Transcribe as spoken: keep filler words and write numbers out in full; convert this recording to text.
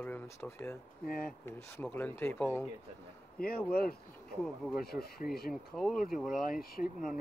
Room and stuff, yeah. Yeah. They were smuggling people. Yeah, well, poor buggers were freezing cold. They were lying sleeping on